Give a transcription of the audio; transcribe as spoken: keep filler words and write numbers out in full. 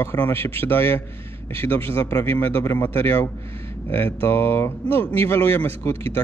Ochrona się przydaje. Jeśli dobrze zaprawimy, dobry materiał, to no, niwelujemy skutki, tak.